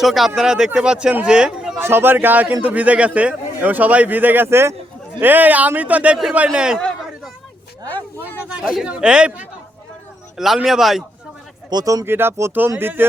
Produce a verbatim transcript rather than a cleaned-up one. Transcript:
দর্শক, আপনারা দেখতে পাচ্ছেন যে সবার গা কিন্তু ভিজে গেছে এবং সবাই ভিজে গেছে। এই আমি তো দেখতে পাই নাই। এই লালমিয়া ভাই, প্রথম কিটা, প্রথম, দ্বিতীয়।